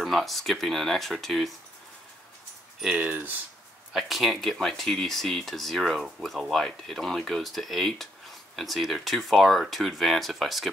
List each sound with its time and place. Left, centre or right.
0.0 s speech: centre
3.0 s speech: right
3.9 s speech: centre